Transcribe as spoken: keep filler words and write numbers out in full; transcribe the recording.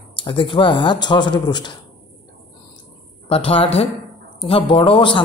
ଆଉ ଦେଖିବା ଛଅଷଠି ପୃଷ୍ଠା, ପାଠ ଆଠ, ବଡ଼ ଓ ସାନ।